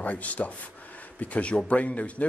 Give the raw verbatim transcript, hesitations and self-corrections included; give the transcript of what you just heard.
About stuff, because your brain knows no.